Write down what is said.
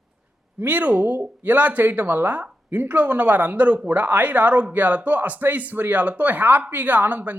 మీరు ఇలా చేయటం వల్ల ఇంట్లో ఉన్న వారందరూ కూడా ఆయుర ఆరోగ్యాలతో అష్టైశ్వర్యాలతో హ్యాపీగా ఆనందంగా.